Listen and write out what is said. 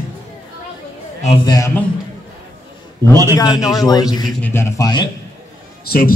Of them. One of them is yours if you can identify it. So.